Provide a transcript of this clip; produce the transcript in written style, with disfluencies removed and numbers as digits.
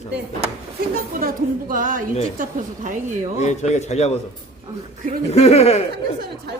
근데 생각보다 동부가 일찍 잡혀서 다행이에요. 네, 저희가 잘 잡아서. 아, 그러니까 삼겹살을 잘.